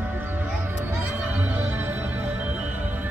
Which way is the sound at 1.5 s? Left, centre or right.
Right.